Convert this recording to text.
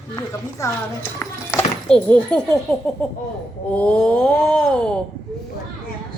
อยู่กับพี่ซอเลย โอ้โห โอ้ โอ้ ปวดแนบ